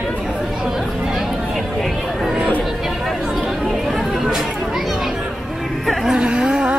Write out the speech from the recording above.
あら。